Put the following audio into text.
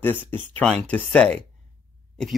this is trying to say. If you